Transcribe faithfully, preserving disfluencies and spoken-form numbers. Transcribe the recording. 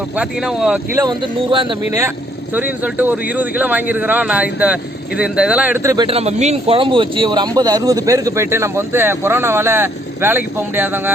பார்த்தீங்கன்னா கிலோ வந்து நூறுரூவா இந்த மீன். சரின்னு சொல்லிட்டு ஒரு இருபது கிலோ வாங்கியிருக்கிறோம். நான் இந்த இது இந்த இதெல்லாம் எடுத்துகிட்டு போயிட்டு நம்ம மீன் குழம்பு வச்சு ஒரு ஐம்பது அறுபது பேருக்கு போயிட்டு நம்ம வந்து கொரோனாவால் வேலைக்கு போக முடியாதவங்க.